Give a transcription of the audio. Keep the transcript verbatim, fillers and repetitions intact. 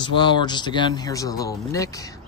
As well, or just again, here's a little nick.